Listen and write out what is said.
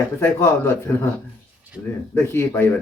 ไปใส่คอรถซะเนาะ นี่ได้ขี่ไปบัด